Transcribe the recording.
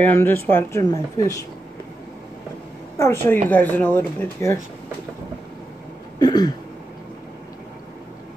I'm just watching my fish. I'll show you guys in a little bit here.